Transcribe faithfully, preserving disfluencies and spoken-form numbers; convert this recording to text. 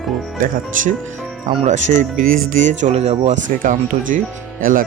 দেখাচ্ছি। আমরা সেই ব্রিজ দিয়ে চলে যাব আজকে কান্তজি এলাকা।